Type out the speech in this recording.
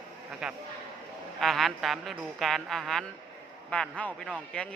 นะครับ อาหารตามฤดูกาลอาหาร บ้านเฮาพี่น้องแกง